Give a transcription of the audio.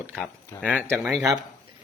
ครับนะจากนั้นครับ